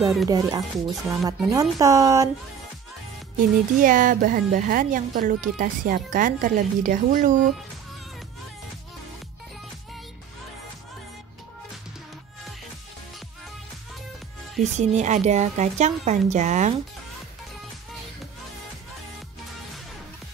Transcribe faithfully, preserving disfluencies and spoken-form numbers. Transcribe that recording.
Baru dari aku. Selamat menonton. Ini dia bahan-bahan yang perlu kita siapkan terlebih dahulu. Di sini ada kacang panjang,